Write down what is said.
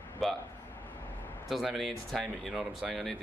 But it doesn't have any entertainment, you know what I'm saying? I need